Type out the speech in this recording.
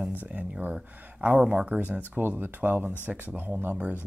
And your hour markers, and it's cool that the 12 and the 6 are the whole numbers.